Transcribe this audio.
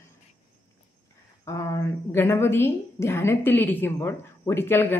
ഗണപതി ധ്യാനത്തിലിരിക്കുമ്പോൾ ഒരിക്കൽ.